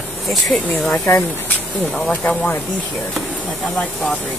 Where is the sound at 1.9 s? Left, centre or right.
Left.